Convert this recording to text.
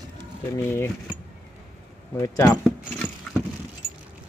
จะมี มือจับ